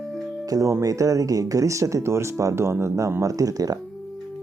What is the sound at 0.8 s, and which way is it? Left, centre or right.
Speech, right.